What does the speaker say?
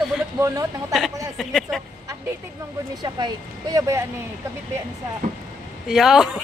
Bunot-bunot, nangutan ko na si So, updated man gud ni siya kay kuya baya ni kabit baya ni sa Yaw.